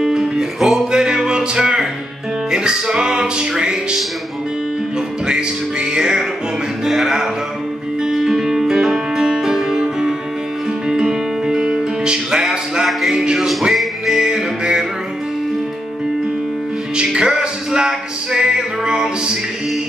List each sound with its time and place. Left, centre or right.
0.0 s music: centre
5.2 s music: right
13.5 s music: centre
14.1 s music: right
16.9 s music: right